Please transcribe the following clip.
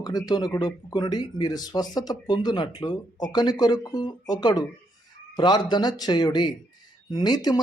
ఒకనితోనొకడు ఒప్పుకొనుడి, మీరు స్వస్థత పొందునట్లు ఒకని కొరకు ఒకడు ప్రార్థన చేయుడి. నీతి.